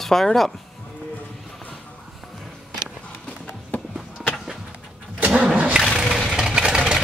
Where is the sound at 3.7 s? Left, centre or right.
Left.